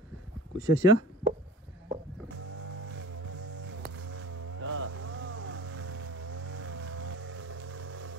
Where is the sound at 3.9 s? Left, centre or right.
Right.